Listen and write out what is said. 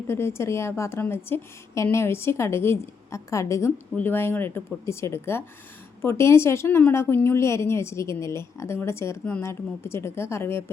ഒരു ചെറിയ പാത്രം വെച്ച് എണ്ണ ഒഴിച്ച് കടുകും ഉലുവായും കൂടെ ഇട്ട് പൊട്ടിച്ചെടുക്കുക. പൊട്ടിയതിന് ശേഷം നമ്മുടെ കുഞ്ഞുള്ളി അരിഞ്ഞ് വെച്ചിരിക്കുന്നില്ലേ, അതും കൂടെ ചേർത്ത് നന്നായിട്ട് മൂപ്പിച്ചെടുക്കുക. കറിവേപ്പില.